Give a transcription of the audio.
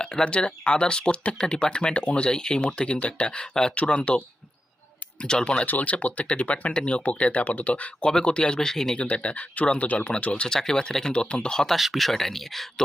রাজ্যের আদার্স প্রত্যেকটা ডিপার্টমেন্ট অনুযায়ী এই মুহূর্তে কিন্তু একটা চূড়ান্ত জল্পনা চলছে। প্রত্যেকটা ডিপার্টমেন্টের নিয়োগ প্রক্রিয়াতে আপাতত কবে গতি আসবে সেই নিয়ে কিন্তু একটা চূড়ান্ত জল্পনা চলছে। চাকরি প্রার্থীরা কিন্তু অত্যন্ত হতাশ বিষয়টা নিয়ে। তো।